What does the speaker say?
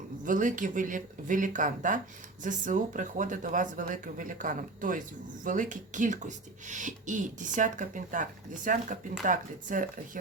Великий великан, да? ЗСУ приходить до вас великим великаном, тобто в великій кількості. І десятка пентаклів. Десятка пентаклів — це.